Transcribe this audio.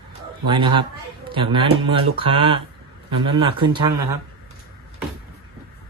ไว้นะครับ จากนั้นเมื่อลูกค้านำน้ำหนักขึ้นชั่งนะครับ